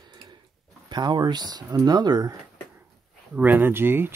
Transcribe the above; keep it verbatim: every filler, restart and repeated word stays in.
Powers another Renogy.